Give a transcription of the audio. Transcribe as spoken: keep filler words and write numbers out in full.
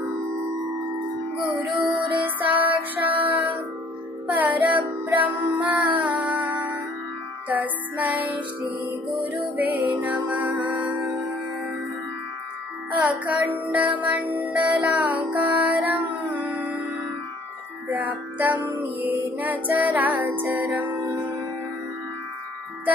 गुरुर्साक्षात् परब्रह्मा तस्मै श्रीगुरुवे नमः। अखण्डमण्डलाकारं व्याप्तं येन चराचरम्।